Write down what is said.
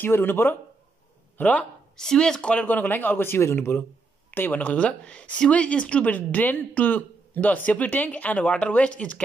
सिवर हुनु पऱ्यो र sewage collect गर्नको लागि अर्को सिवेज हुनु पऱ्यो। त्यही भन्न खोजेको छ। Sewage is to be drain to the septic tank and water waste is.